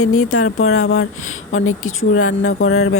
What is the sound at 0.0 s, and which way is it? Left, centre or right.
A woman's voice, left.